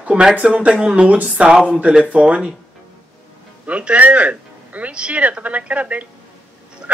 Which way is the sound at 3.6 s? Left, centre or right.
Right.